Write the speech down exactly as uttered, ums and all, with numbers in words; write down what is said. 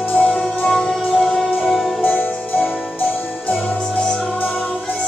Books of song and